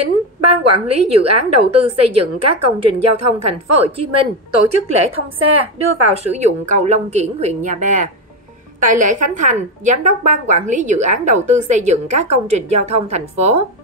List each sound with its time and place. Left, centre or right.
0.4 s a woman's voice: right
3.8 s a woman's voice: right